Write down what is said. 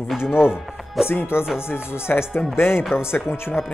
Um vídeo novo. Me siga em todas as redes sociais também para você continuar aprendendo.